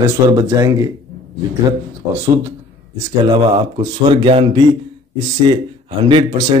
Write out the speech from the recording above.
स्वर बच जाएंगे, विकृत और शुद्ध। इसके अलावा आपको स्वर ज्ञान भी इससे 100%